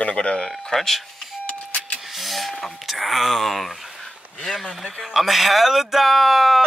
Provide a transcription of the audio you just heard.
Gonna go to Crunch? Yeah. I'm down. Yeah, my nigga. I'm hella down.